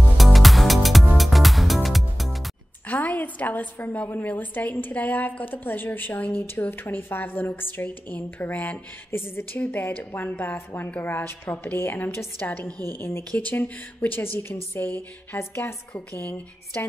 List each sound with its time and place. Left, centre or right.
0.2 s music: centre
2.9 s a woman's voice: left
15.3 s a woman's voice: left